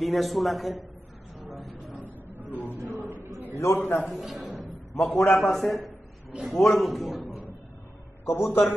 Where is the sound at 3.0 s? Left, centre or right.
Right.